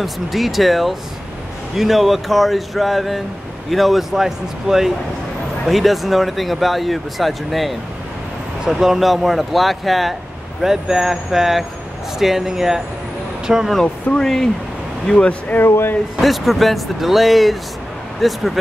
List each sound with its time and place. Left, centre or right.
0.0 s speech: centre
14.1 s speech: centre
15.5 s speech: left
16.2 s speech: centre